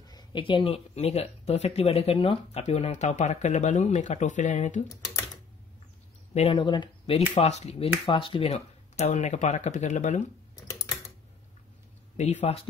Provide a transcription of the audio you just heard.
ඒ කියන්නේ මේක පර්ෆෙක්ට්ලි වැඩ කරනවා. අපි ඕනනම් තව පාරක් කරලා බලමු මේ කට් ඔෆ් වෙලා යන්නේ නැතුව. වෙනවනේ ඔයගොල්ලන්ට very fastly, very fastly වෙනවා. තව ඔන්න එක පාරක් අපි කරලා බලමු. Very fastly.